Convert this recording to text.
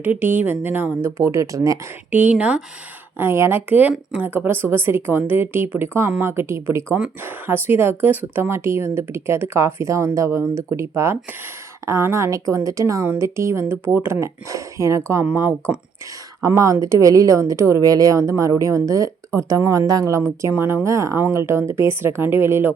Tea வந்து நான் வந்து போட்டுட்ருந்தேன். டீனா எனக்கு, அதுக்கப்புறம் சுபஸ்ரீக்கு வந்து டீ பிடிக்கும், அம்மாவுக்கு டீ பிடிக்கும். அஸ்விதாவுக்கு சுத்தமாக டீ வந்து பிடிக்காது, காஃபி தான் வந்து அவள் வந்து குடிப்பாள். ஆனால் அன்றைக்கி வந்துட்டு நான் வந்து டீ வந்து போட்டிருந்தேன் எனக்கும் அம்மாவுக்கும். அம்மா வந்துட்டு வெளியில் வந்துட்டு ஒரு வேலையாக வந்து மறுபடியும் வந்து ஒருத்தவங்க வந்தாங்களா முக்கியமானவங்க, அவங்கள்ட்ட வந்து பேசுகிறக்காண்டி வெளியில்.